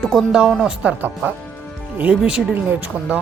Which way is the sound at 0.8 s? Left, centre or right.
Right.